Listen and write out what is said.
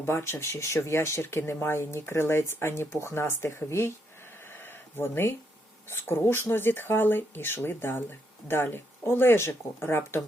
Побачивши, що в ящірки немає ні крилець, ані пухнастих вій, вони скрушно зітхали і йшли далі. Олежику, раптом.